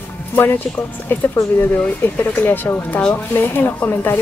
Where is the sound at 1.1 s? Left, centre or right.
Left.